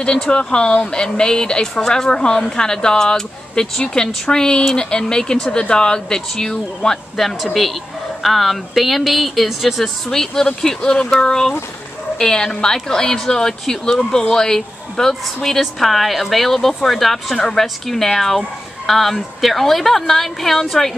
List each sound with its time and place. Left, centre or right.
0.0 s speech: left
8.2 s speech: centre